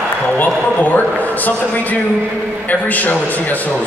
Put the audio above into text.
Well, welcome aboard. Something we do every show at TSO.